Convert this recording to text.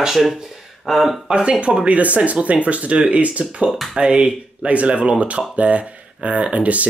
Fashion. I think probably the sensible thing for us to do is to put a laser level on the top there and just see.